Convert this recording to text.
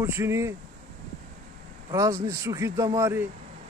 Учени, празни сухи дамари.